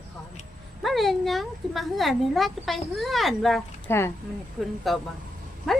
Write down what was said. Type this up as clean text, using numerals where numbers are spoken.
มาเล่นหยังจะมาเฮือนนี่ล่ะจะไปเฮือนว่ะ ค่ะ มันเพิ่นตอบว่ามา